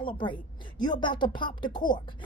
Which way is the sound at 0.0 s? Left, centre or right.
Centre.